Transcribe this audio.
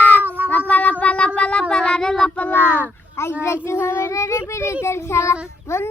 লাপা লাপা লাপা লাপা রে লাপালা, আজ রাইতে হবে রে পীড়িতের খেলা।